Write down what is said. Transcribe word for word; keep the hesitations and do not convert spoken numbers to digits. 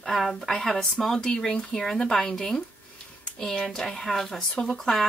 Uh, I have a small D-ring here in the binding, and I have a swivel clasp.